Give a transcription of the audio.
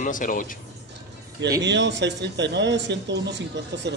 08. Y el mío, 639-101-50.